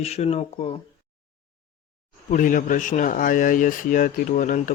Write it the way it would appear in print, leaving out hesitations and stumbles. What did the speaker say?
नको. पुढील प्रश्न, IISER.